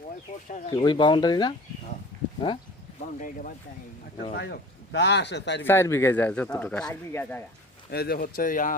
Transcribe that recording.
কি ওই বাউন্ডারি না? হ্যাঁ, আচ্ছা, যাই হোক, যা আসে 4 বিঘা। 4 বিঘায় যায় যতটুকু আসে। 4 বিঘা জায়গা। এই যে হচ্ছে।